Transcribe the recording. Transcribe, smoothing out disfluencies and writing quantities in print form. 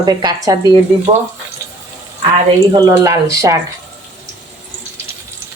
কাঁচা দিয়ে দিব। আর এই হলো লাল শাক।